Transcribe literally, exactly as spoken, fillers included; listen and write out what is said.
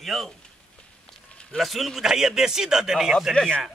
यौ लहसुन बुझाइए बेसी दऽ देने कनिया।